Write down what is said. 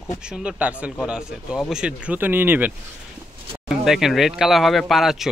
খুব সুন্দর টার্সেল করা আছে, তো অবশ্যই দ্রুত নিয়ে নেবেন। দেখেন রেড কালার হবে পাড়াচল।